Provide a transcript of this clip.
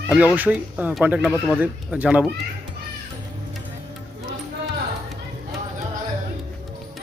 আমি অবশ্যই contact number তোমাদের জানাবো।